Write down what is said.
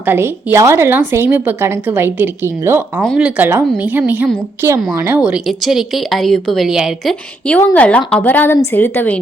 மக்களே, யாரெல்லாம் சேமிப்பு கணக்கு வைத்திருக்கீங்களோ அவங்களுக்கெல்லாம் மிக மிக முக்கியமான ஒரு எச்சரிக்கை அறிவிப்பு வெளியாயிருக்கு. இவங்கெல்லாம் அபராதம் செலுத்த வேண்டிய.